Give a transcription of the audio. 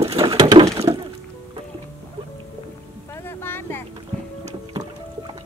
បើបានដែរ។